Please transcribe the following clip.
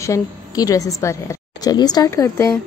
की ड्रेसेस पर है। चलिए स्टार्ट करते हैं।